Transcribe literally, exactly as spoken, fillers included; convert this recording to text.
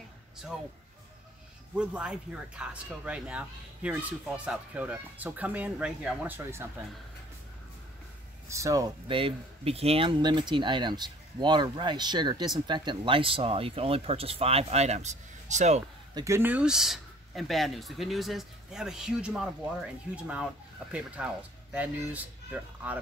So we're live here at Costco right now, here in Sioux Falls, South Dakota. So come in right here. I wanna show you something. So they began limiting items. Water, rice, sugar, disinfectant, Lysol. You can only purchase five items. So the good news and bad news. The good news is they have a huge amount of water and huge amount of paper towels. Bad news, they're out of